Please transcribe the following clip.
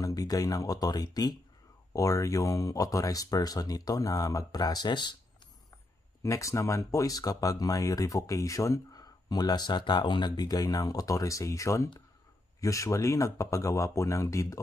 Nagbigay ng authority or yung authorized person nito na mag-process. Next naman po is kapag may revocation mula sa taong nagbigay ng authorization. Usually, nagpapagawa po ng deed.